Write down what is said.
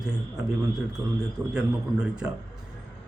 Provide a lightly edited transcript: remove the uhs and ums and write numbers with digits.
अभिमंत्रित करून देतो जन्मकुंडलीच्या.